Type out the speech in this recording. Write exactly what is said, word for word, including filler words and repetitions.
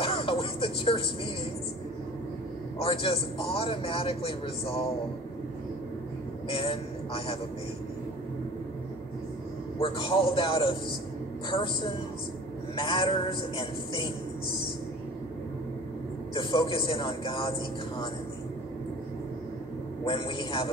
With the church meetings are just automatically resolved when I have a baby. We're called out of persons, matters, and things to focus in on God's economy when we have a